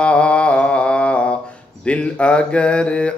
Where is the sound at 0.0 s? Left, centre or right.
Left.